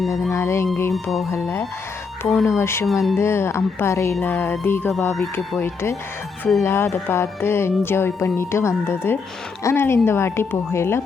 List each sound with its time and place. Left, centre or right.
0.0 s music: centre
0.3 s a woman's voice: left
2.2 s speech: centre
2.5 s a woman's voice: left
2.8 s speech: centre
3.2 s a woman's voice: left